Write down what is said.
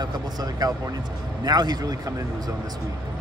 A couple of Southern Californians. Now he's really coming into his own this week.